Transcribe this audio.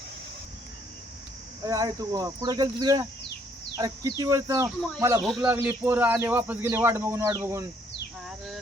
अरे आई, तू कुठं गेली तुझं? अरे किती वेळ मला भूक लागली, पोरं आले वापस गेले, वाट बघून वाट बघून. अरे.